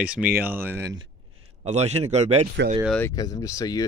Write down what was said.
Nice meal, and then, although I shouldn't go to bed fairly early because I'm just so used.